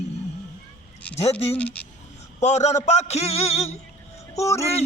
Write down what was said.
যেদিন পরাণ পাখি উড়ি।